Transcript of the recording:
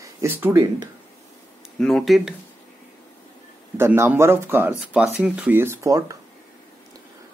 A student noted the number of cars passing through a spot.